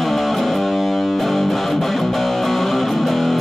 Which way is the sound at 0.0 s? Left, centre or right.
Centre.